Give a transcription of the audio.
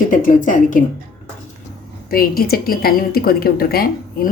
இட்லி தட்டில் வச்சு அவிக்கணும். இப்போ இட்லி சட்டியில் தண்ணி ஊற்றி கொதிக்க விட்ருக்கேன். இன்னும்.